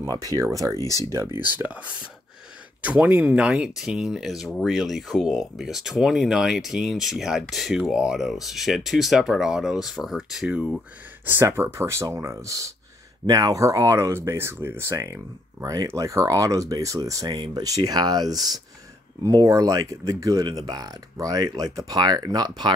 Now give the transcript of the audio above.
Up here with our ECW stuff. 2019 is really cool because 2019 she had two autos. She had two separate autos for her two separate personas. Now, her auto is basically the same, right? Like, her auto is basically the same, but she has more like the good and the bad, right? Like the pirate, not